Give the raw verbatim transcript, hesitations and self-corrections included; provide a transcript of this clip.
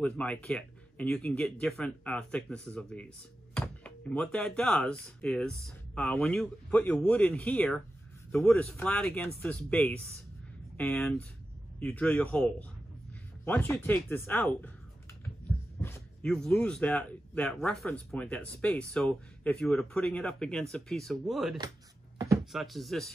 With my kit, and you can get different uh, thicknesses of these. And what that does is uh, when you put your wood in here, the wood is flat against this base and you drill your hole. Once you take this out, you've lose that, that reference point, that space. So if you were to putting it up against a piece of wood, such as this.